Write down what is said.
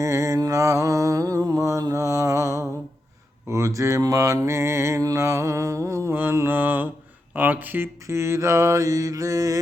না মানা, ও যে মানে না মানা, আখি ফিরাইলে।